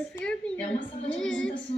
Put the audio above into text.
É uma sala de apresentações.